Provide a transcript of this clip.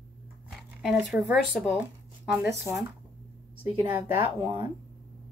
And it's reversible on this one. So you can have that one.